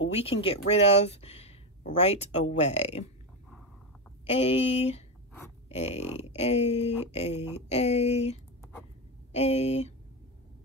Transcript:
We can get rid of right away. A, A, A, A, A, A.